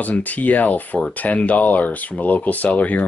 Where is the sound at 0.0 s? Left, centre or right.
Left.